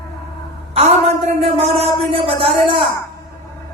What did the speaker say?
આમંત્રણને માન આપીને પધારેલા.